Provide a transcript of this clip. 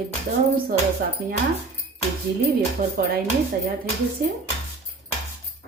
એકદમ સરસ આપણી આ ઇઝીલી વેફર પડાઈને તૈયાર થઈ જશે.